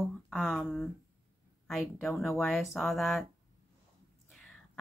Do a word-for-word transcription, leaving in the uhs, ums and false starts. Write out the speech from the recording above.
Um, I don't know why I saw that.